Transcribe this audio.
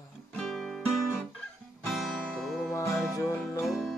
তোমার জন্য।